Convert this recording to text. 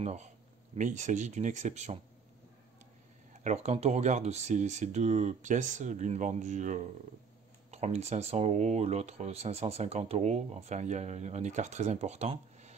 Or. Mais il s'agit d'une exception. Alors quand on regarde ces deux pièces, l'une vendue 3500 euros, l'autre 550 euros, enfin il y a un écart très important.